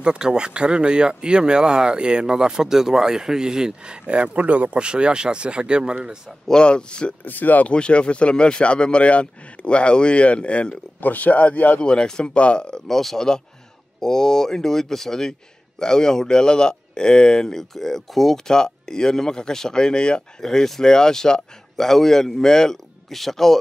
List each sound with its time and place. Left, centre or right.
0.0 s speech: right
4.1 s speech: right
6.6 s speech: left
7.2 s speech: left
7.7 s speech: left
11.0 s speech: left
11.8 s speech: left
12.8 s speech: centre
20.4 s speech: centre
23.0 s speech: centre